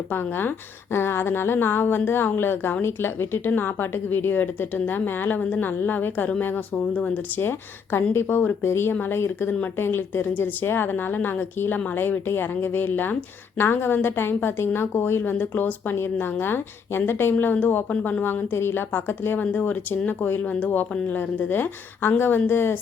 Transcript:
இருப்பாங்க. அதனால் நான் வந்து அவங்கள கவனிக்கல, விட்டுட்டு நான் பாட்டுக்கு வீடியோ எடுத்துகிட்டு இருந்தேன். மேலே வந்து நல்லாவே கருமேகம் சூழ்ந்து வந்துருச்சு. கண்டிப்பாக ஒரு பெரிய மலை இருக்குதுன்னு மட்டும் எங்களுக்கு தெரிஞ்சிருச்சு. அதனால் நாங்கள் கீழே மலையை விட்டு இறங்கவே இல்லை. நாங்கள் வந்த டைம் பார்த்திங்கன்னா கோயில் வந்து க்ளோஸ் பண்ணியிருந்தாங்க. எந்த டைமில் வந்து ஓப்பன் பண்ணுவாங்கன்னு தெரியல. பக்கத்துலேயே வந்து ஒரு சின்ன கோயில் வந்து ஓப்பனில் இருந்தது. அங்கே வந்து.